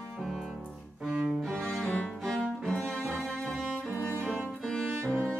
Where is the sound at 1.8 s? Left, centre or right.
Left.